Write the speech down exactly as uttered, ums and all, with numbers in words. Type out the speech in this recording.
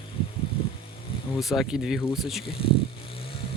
Гусаки, дві гусочки.